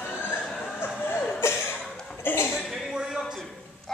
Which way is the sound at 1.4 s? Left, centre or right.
Left.